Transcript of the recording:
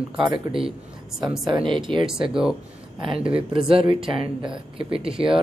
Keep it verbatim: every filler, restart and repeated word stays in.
Karaikudi some seven eight years ago, and we preserve it and uh, keep it here.